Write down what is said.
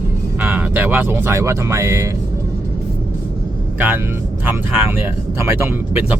แต่ว่าสงสัยว่าทำไม การทำทางเนี่ยทำไมต้องเป็นสะ